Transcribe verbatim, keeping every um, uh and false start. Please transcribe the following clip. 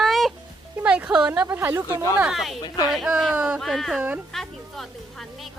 พี่ใหม่เขินนะไปถ่ายรูปตรงนู้นอ่ะเขินเออเขินเขิน ค่าสินสอดหนึ่งพันแม่